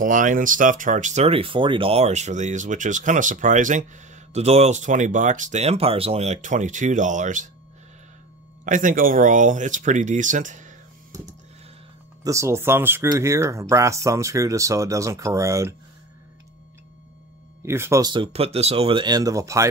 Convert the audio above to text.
Line and stuff charge $30, $40 for these, which is kind of surprising. The Doyle's 20 bucks. The Empire's only like $22. I think overall it's pretty decent. This little thumb screw here, a brass thumb screw just so it doesn't corrode. You're supposed to put this over the end of a pipe.